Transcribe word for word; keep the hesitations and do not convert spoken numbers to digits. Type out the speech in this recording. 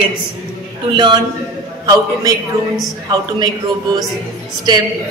Kids to learn how to make drones, how to make robots, STEM.